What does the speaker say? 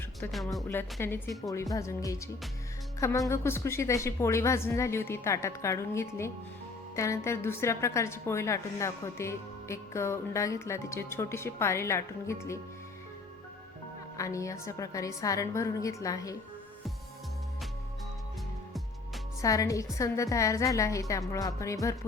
शकतो, त्यामुळे उलटण्यानेच ही पोळी भाजून घ्यायची. खमंग खुसखुशीत अशी पोळी भाजून झाली होती, ताटात काढून घेतले. त्यानंतर दुसऱ्या प्रकारची पोळी लाटून दाखवते. एक उंडा घेतला, त्याची छोटीशी पारी लाटून घेतली आणि अशा प्रकारे सारण भरून घेतलं आहे. सारण एकसंध तयार झालं आहे, त्यामुळं आपण हे भरपूर.